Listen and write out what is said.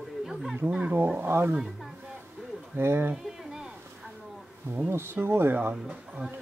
いろいろあるね。ものすごいある。